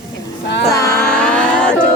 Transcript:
สาธุ